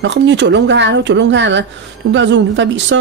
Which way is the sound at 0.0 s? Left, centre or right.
Right.